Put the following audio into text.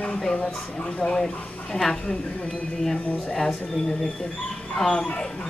Bailiffs, and we go in and have to remove the animals as they're being evicted.